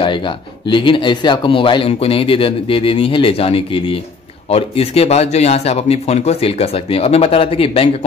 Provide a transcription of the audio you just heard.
आएगा। लेकिन ऐसे आपका मोबाइल उनको नहीं दे देनी है ले जाने के लिए। और इसके बाद जो यहाँ से आप अपनी फ़ोन को सेल कर सकते हैं। अब मैं बता रहा था कि बैंक।